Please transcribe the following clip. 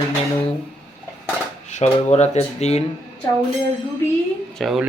Menu শবে বরাতের দিন। চাউলের রুটি। চাউলের।